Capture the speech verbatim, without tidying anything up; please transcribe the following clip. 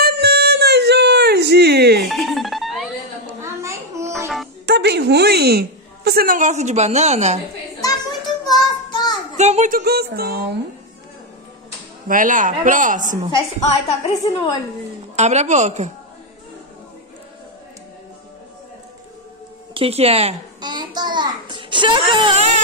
Banana, Jorge! Tá bem ruim. Tá bem ruim? Você não gosta de banana? Tá muito gostosa. Tá muito gostosa. Vai lá, próximo. Fecha. Ai, tá aparecendo o olho. Abre a boca. O que que é? É chocolate. Chocolate!